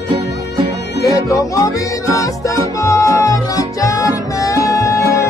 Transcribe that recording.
Que tomo vino hasta emborracharme.